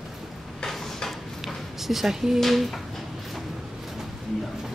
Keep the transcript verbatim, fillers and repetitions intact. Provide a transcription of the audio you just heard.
These are here.